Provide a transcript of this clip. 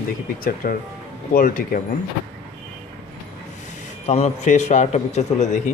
দেখি পিকচারটার কোয়ালিটি কেমন। তো আমরা ফ্রেশ আর একটা পিকচার তুলে দেখি।